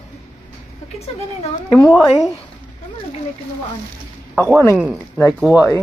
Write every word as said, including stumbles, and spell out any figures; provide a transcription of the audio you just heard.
Bakit sa ganin na ano? Imuha eh. Ano lagi na kinuhaan? Ako anong naikuha eh.